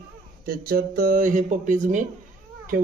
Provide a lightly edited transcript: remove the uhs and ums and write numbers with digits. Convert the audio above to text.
त्याच्यात हे पपीज मी.